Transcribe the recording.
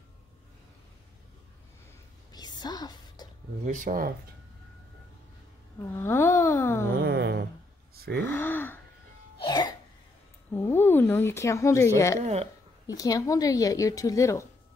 Be soft. Really soft. Oh. Oh. See? Ooh, no, you can't hold her Just like yet. that. You can't hold her yet. You're too little.